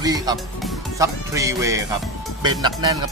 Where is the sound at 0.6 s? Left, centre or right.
Centre.